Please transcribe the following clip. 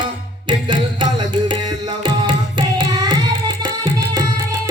எங்கள் அழகு வேலவா. நானே நானே.